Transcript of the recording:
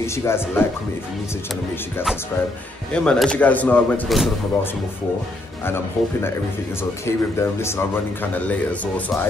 Make sure you guys like, comment if you're new to the channel, make sure you guys subscribe. Yeah, man, as you guys know, I went to go turn off my bathroom before, and I'm hoping that everything is okay with them. Listen, I'm running kind of late as well, so I